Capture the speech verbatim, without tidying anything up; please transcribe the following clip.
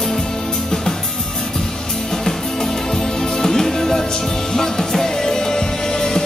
In de Lutsch macht.